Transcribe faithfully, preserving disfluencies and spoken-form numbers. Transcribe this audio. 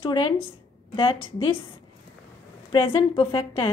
Students, that this present perfect tense.